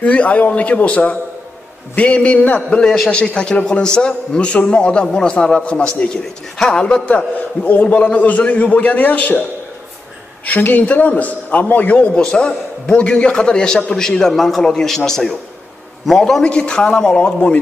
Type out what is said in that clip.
Uy ayolniki bo'lsa, beminnat birga yashashlik taklif qilinsa, musulmon odam bu narsani rad qilmasligi kerak. Ha, albatta, o'g'il bolani o'zini uyi bo'lgani yaxshi. Shunga intilamiz. Ammo yo'q bo'lsa, bugunga qadar yashab turishlikdan man qiladigan hech narsa yo'q. Modomiki ta'na malomat bo'lmaydi.